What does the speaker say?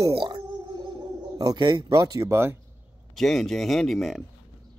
Okay, brought to you by J&J Handyman.